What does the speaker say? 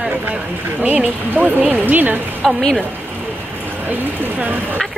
Nene. Who is Nene? Mina. Oh, Mina. A YouTube channel. I can